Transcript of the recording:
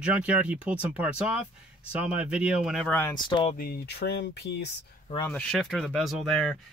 Junkyard, he pulled some parts off, saw my video whenever I installed the trim piece around the shifter, the bezel there.